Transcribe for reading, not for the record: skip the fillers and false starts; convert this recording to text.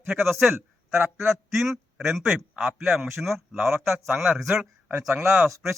फेकत असेल तर आपल्याला 3 रेनपाईप आपल्या मशीनवर लावावं लागतात. चांगला रिझल्ट आणि चांगला स्प्रे.